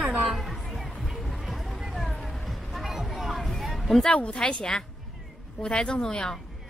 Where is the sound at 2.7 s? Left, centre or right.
Centre.